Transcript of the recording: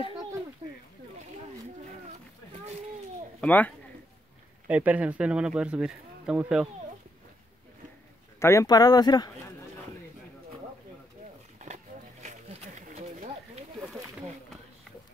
Mamá. Ey, espérense, ustedes no van a poder subir. Está muy feo. Está bien parado así.